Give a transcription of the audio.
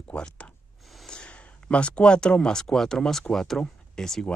Cuarta. Más 4 más 4 más 4 es igual.